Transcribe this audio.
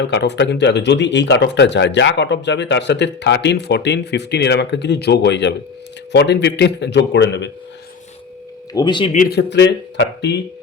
কাট অফটা কিন্তু এত। যদি এই কাট অফটা যায়, যা কাট অফ যাবে তার সাথে 13, 14, 15 এরকম একটা কিছু যোগ হয়ে যাবে। 14, 15 যোগ করে নেবে। ওবিসি বির ক্ষেত্রে 30।